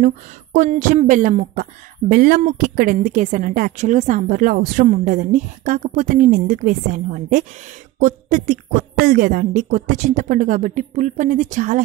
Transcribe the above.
కొంచెం బెల్లం ముక్క ఇక్కడ ఎందుకు వేసానంటే యాక్చువల్గా సాంబార్లో అవసరం ఉండదండి. కాకపోతే నేను ఎందుకు వేసాను అంటే కొత్తది కదండి, కొత్త చింతపండు కాబట్టి పులుపు అనేది చాలా.